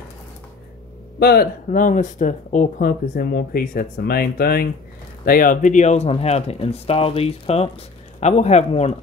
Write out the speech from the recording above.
But as long as the oil pump is in one piece, that's the main thing. They are videos on how to install these pumps. I will have one.